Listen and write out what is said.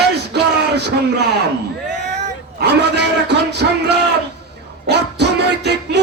দেশ গড়ার সংগ্রাম। আমাদের এখন সংগ্রাম অর্থনৈতিক।